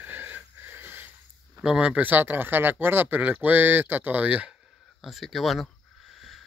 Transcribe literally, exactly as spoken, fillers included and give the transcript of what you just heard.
Vamos a empezar a trabajar la cuerda, pero le cuesta todavía. Así que bueno.